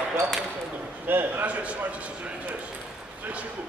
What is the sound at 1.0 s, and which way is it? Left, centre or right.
Speech, right.